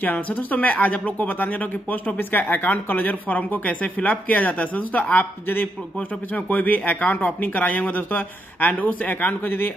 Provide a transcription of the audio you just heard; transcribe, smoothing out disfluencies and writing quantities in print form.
Channel से। दोस्तों मैं आज आप लोग को बताने जा रहा हूँ कि पोस्ट ऑफिस का account closure form को कैसे फिलअप किया जाता है। दोस्तों आप यदि पोस्ट ऑफिस में कोई भी अकाउंट ओपनिंग कराए होंगे दोस्तों एंड उस अकाउंट को यदि